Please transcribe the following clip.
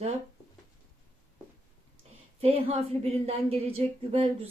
F harfli birinden gelecek güzel.